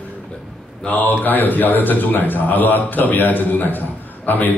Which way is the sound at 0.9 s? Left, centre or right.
Left.